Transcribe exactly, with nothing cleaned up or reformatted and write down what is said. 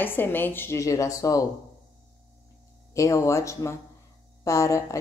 As sementes de girassol é ótima para a